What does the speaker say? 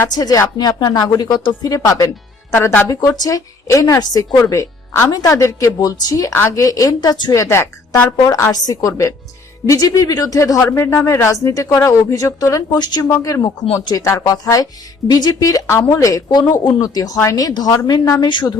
আছে যে আপনি আপনার নাগরিকত্ব ফিরে পাবেন। তারা দাবি করছে এনআরসি করবে। আমি তাদেরকে বলছি, আগে এনটা ছুঁয়ে দেখ, তারপর আরসি করবে। বিজেপির বিরুদ্ধে ধর্মের নামে রাজনীতি করা অভিযোগ তোলেন পশ্চিমবঙ্গের মুখ্যমন্ত্রী। তার কথায়, বিজেপির আমলে কোনো উন্নতি হয়নি, ধর্মের নামে শুধু।